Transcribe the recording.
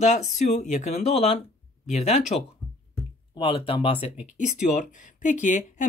Da Sue yakınında olan birden çok varlıktan bahsetmek istiyor. Peki.